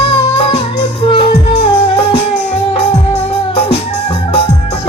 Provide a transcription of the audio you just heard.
Pulo.